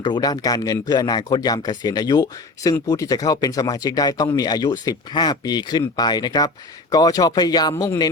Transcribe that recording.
รู้ด้านการเงินเพื่ออนาคตยามเกษียณอายุ ซึ่งผู้ที่จะเข้าเป็นสมาชิกได้ต้องมีอายุ 15 ปีขึ้นไปนะครับกอชพยายามมุ่งเน้น